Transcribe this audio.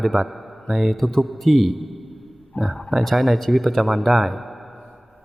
ฏิบัติในทุกๆที่ นะใช้ในชีวิตประจำวันได้